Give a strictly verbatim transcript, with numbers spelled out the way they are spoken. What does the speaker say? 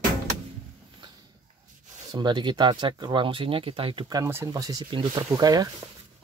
Sembari kita cek ruang mesinnya, kita hidupkan mesin posisi pintu terbuka ya.